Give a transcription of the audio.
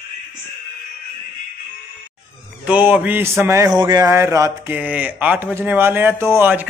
तो अभी समय हो गया है रात के 8 बजने वाले हैं। तो आज।